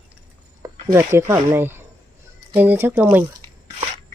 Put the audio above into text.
Lượt chế phẩm này lên trên chất cho mình.